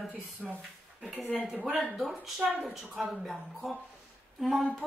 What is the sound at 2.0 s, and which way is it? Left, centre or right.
A woman's voice, centre.